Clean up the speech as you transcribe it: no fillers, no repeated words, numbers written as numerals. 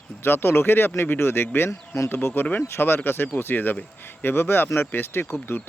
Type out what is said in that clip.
যত লোকেরই আপনি ভিডিও দেখবেন, মন্তব্য করবেন, সবার কাছে পৌঁছিয়ে যাবে। এভাবে আপনার পেজটি খুব দ্রুত।